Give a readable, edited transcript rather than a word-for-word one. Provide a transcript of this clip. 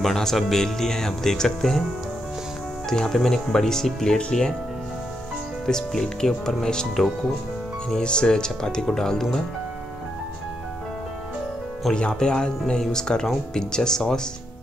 बड़ा सा बेल लिया है, आप देख सकते हैं। तो यहाँ पे मैंने एक बड़ी सी प्लेट लिया है। तो इस प्लेट के ऊपर मैं इस डो को यानी इस चपाती को डाल दूँगा। और यहाँ पे आज मैं यूज़ कर रहा हूँ पिज़्ज़ा सॉस।